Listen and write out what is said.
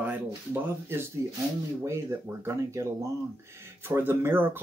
Love is the only way that we're going to get along. For the miracle.